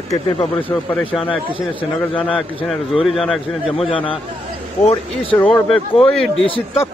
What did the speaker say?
कितनी पब्लिक परेशान है, किसी ने श्रीनगर जाना है, किसी ने रजौरी जाना है, किसी ने जम्मू जाना है, और इस रोड पे कोई डीसी तक।